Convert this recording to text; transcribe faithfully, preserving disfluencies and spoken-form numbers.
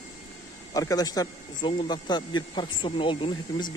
Arkadaşlar, Zonguldak'ta bir park sorunu olduğunu hepimiz